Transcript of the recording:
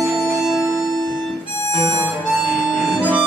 (no speech)